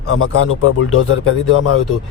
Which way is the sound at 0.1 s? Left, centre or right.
Left.